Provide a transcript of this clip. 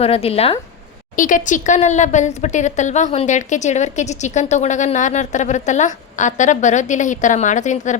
ಬರೋದಿಲ್ಲ. ಈಗ ಚಿಕನ್ ಎಲ್ಲ ಬಲ್ತ್ಬಿಟ್ಟಿರುತ್ತಲ್ವ, ಒಂದು 2 KG 2.5 KG chicken ತೊಗೊಂಡಾಗ ನಾರು ನಾರು ಥರ ಬರುತ್ತಲ್ಲ, ಆ ಥರ ಬರೋದಿಲ್ಲ ಈ ಥರ ಮಾಡೋದ್ರಿಂದ.